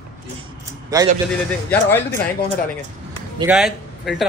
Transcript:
Guys अब जल्दी लेते यार, ऑयल तो दिखाएं कौन सा डालेंगे। ये गाइस फिल्टर।